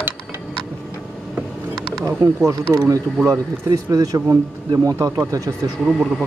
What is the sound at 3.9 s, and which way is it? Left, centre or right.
Speech, right.